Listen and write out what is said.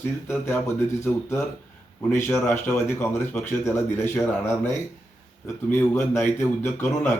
तर त्या पद्धतीचं उत्तर पुणे शहर राष्ट्रवादी काँग्रेस पक्ष त्याला दिल्याशिवाय राहणार नाही. तर तुम्ही उगाच नाही ते उद्योग करू नका.